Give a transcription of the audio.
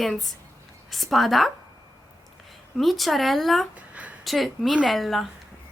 Więc Spada, Miciarella czy Minella?